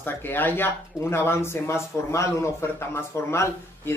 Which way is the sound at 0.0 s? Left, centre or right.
Left.